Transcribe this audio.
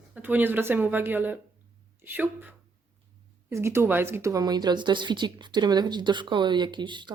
Na tło nie zwracajmy uwagi, ale siup. Jest gituwa, moi drodzy. To jest ficik, w którym będę chodzić do szkoły jakiś tam.